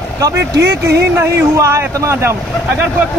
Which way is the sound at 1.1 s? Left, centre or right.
Right.